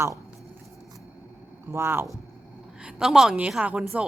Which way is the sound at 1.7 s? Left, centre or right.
Right.